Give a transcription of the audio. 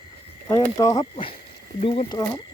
ไปกันต่อครับ ไปดูกันต่อครับ